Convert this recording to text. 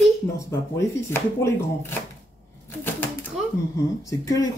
Non, c'est pas pour les filles, c'est que pour les grands. C'est pour les grands. C'est que les grands.